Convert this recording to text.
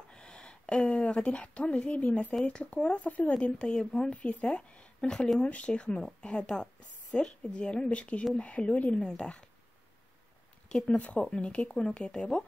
غادي نحطهم غير بمسألة الكره صافي، غادي نطيبهم في ساعة، ما نخليهمش يخمروا. هذا السر ديالهم باش كيجيو محلولين من الداخل، كيتنفخوا ملي كيكونوا كيطيبوا.